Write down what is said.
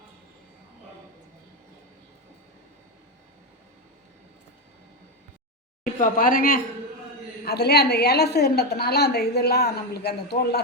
இப்போ பாருங்கள், அதுலேயே அந்த இலசுன்றதுனால அந்த இதெல்லாம் நம்மளுக்கு அந்த தோல்லாம்.